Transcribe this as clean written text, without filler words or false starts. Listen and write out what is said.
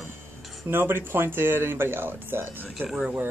Nobody pointed anybody out that we're aware.